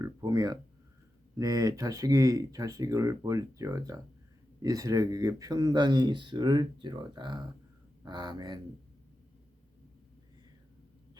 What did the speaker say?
보며 네 자식이 자식을 볼지어다. 이스라엘에게 평강이 있을지로다. 아멘.